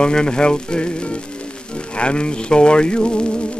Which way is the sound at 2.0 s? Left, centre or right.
Left.